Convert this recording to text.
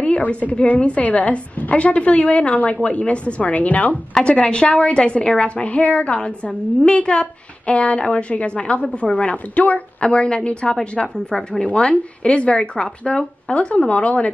Are we sick of hearing me say this? I just had to fill you in on like what you missed this morning, you know? I took a nice shower, Dyson Airwrapped my hair, got on some makeup, and I want to show you guys my outfit before we run out the door. I'm wearing that new top I just got from Forever 21. It is very cropped though. I looked on the model and